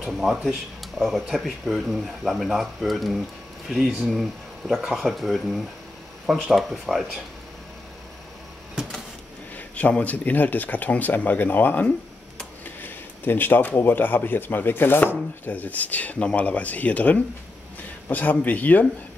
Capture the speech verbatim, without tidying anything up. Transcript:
Automatisch eure Teppichböden, Laminatböden, Fliesen oder Kachelböden von Staub befreit. Schauen wir uns den Inhalt des Kartons einmal genauer an. Den Staubroboter habe ich jetzt mal weggelassen. Der sitzt normalerweise hier drin. Was haben wir hier?